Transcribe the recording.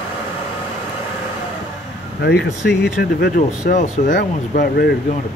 Now you can see each individual cell, so that one's about ready to go into